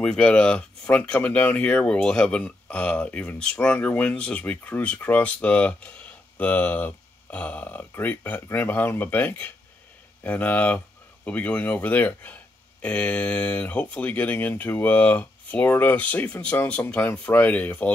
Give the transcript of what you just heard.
We've got a front coming down here where we'll have an even stronger winds as we cruise across the Grand Bahama Bank, and we'll be going over there and hopefully getting into Florida safe and sound sometime Friday if all